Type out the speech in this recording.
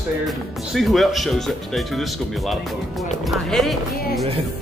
Stairs and see who else shows up today too. This is going to be a lot of fun. I hit it. You ready?